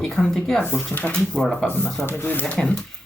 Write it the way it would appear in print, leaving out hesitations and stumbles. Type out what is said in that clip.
এখান থেকে আর কোশ্চেনটা আপনি পুরোটা পাবেন না। সো আপনি যদি দেখেন,